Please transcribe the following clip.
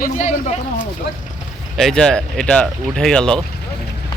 এই যে এটা উঠে গেল।